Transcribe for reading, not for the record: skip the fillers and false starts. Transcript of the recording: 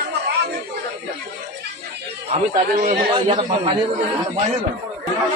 আমি তাদের।